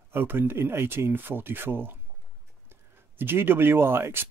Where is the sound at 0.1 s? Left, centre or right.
Right.